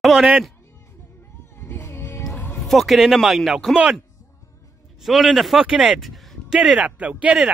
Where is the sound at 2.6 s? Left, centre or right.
Centre.